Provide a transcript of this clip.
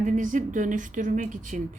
Kendinizi dönüştürmek için.